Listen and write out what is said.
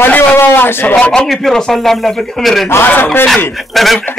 Baliwe bawasha. Awungiphi irosali lami lapha ekamereni. Asephelile.